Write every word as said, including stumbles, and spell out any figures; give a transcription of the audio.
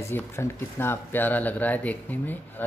ये फ्रंट कितना प्यारा लग रहा है देखने में।